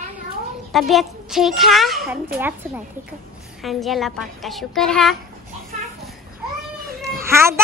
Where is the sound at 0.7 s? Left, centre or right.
Centre.